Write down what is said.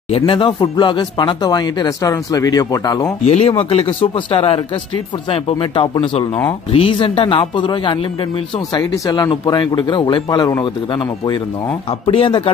என்னதான் food bloggers பணத்தை வாங்கிட்டு ரெஸ்டாரண்ட்ஸ்ல வீடியோ போட்டாலும் எளிய மக்களுக்கு சூப்பர் ஸ்டாரா இருக்க ஸ்ட்ரீட் ஃபுட்ஸ் தான் எப்பவுமே டாப்னு சொல்லணும். ரீசெண்டா 40 ரூபாய்க்கு அன்லிமிடெட் மீல்ஸும் சைட் டிஷ் எல்லாம் 30 ரூபாய்க்கு கொடுக்குற உழைப்பாளர் உணவகத்துக்கு தான் நம்ம போயிருந்தோம். அப்படியே அந்த